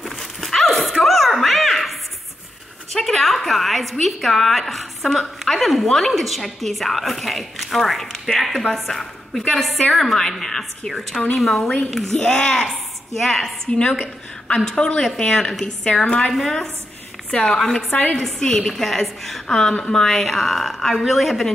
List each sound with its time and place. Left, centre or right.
0.1 s a sound: centre
2.9 s a woman's voice: centre
13.7 s a woman's voice: centre
17.3 s speech: centre
17.6 s a woman's voice: centre